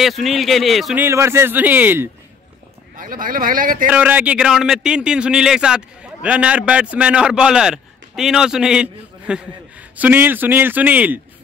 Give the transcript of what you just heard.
सुनील के लिए, सुनील वर्सेस सुनील। भागले भागले भागले। हो रहा है कि ग्राउंड में तीन तीन सुनील एक साथ, रनर, बैट्समैन और बॉलर, तीनों सुनील। सुनील सुनील सुनील।